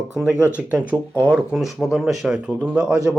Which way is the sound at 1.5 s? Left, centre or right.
Centre.